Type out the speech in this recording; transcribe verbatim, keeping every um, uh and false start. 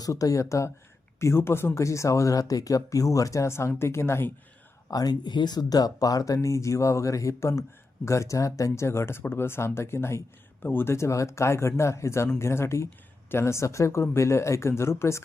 वसुताई आता पिहूपासून कशी सावध राहते किंवा पिहू घरच्यांना सांगते की नाही, आणि हे सुद्धा पार्थ आणि जीवा वगैरे हे पण घरच्यांना त्यांच्या घटस्फोटाबद्दल सांगता की नाही. पण उद्याच्या भागात काय घडणार हे जाणून घेण्यासाठी चॅनल सबस्क्राईब करून बेल आयकन जरूर प्रेस.